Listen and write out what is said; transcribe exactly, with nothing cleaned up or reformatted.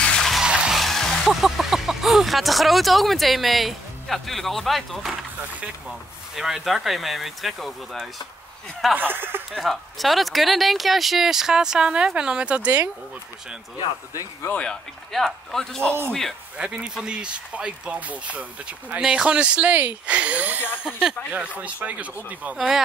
Gaat de grote ook meteen mee? Ja, tuurlijk, allebei toch? Ja, gek man. Hey, maar daar kan je mee, mee trekken over het ijs. Ja, ja. Zou dat kunnen, denk je, als je schaats aan hebt en dan met dat ding? honderd procent hoor. Ja, dat denk ik wel, ja. Ik, ja, oh, dat is wel een goeie. Heb je niet van die spikebanden of zo? Dat je op ijs... Nee, gewoon een slee. Ja, dan moet je eigenlijk van die spijkers, Ja, van die spijkers op die banden. Oh ja.